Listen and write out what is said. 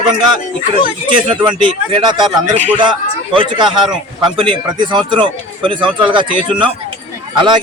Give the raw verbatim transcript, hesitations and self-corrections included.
సందర్భంగా ఇక్కడ ఇచ్చేసినటువంటి క్రీడాకారులందరికీ కూడా పౌష్టికాహారం పంపిణీ ప్రతి సంవత్సరం కొన్ని సంవత్సరాలుగా చేస్తున్నాం. అలాగే.